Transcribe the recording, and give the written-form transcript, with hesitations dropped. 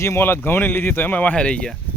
મોલાત ઘઉંની લીધી તો એમાં વાહે રહી ગયા.